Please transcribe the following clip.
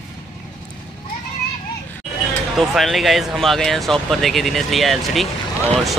तो finally guys हम आ गए हैं शॉप पर। देखिए दिनेश लिया LCD और।